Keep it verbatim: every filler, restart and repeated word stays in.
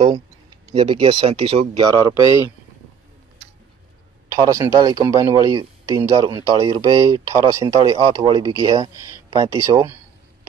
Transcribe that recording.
यह बिकी है सैंतीस सौ ग्यारह रुपये। अठारह सैंतालीस कंबाइन वाली तीन हज़ार उनतालीस रुपये। अठारह सैंतालीस हाथ वाली बिकी है पैंतीस सौ।